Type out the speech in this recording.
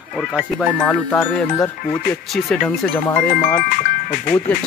और काशी भाई माल उतार रहे हैं अंदर, बहुत ही अच्छी से ढंग से जमा रहे हैं माल और बहुत ही अच्छे।